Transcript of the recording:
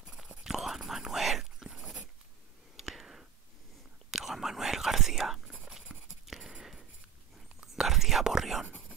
Juan Manuel García. García Borrión.